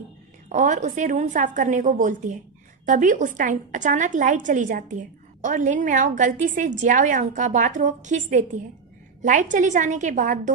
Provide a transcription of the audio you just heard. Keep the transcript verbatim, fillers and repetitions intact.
और उसे रूम साफ करने को बोलती है। तभी उस टाइम अचानक लाइट चली जाती है और लिन म्याओ गलती से जियाओ यांग का बाथरोब खींच देती है। लाइट चली जाने के बाद।